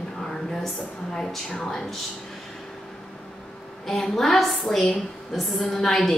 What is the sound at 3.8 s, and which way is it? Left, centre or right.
A woman's voice, centre.